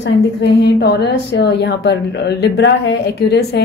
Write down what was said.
Sign दिख रहे हैं, टॉरस, यहाँ पर लिब्रा है, एक्यूरियस है।